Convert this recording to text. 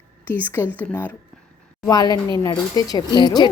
తీసుకెళ్తున్నారు. వాళ్ళని నేను అడిగితే చెప్పారు.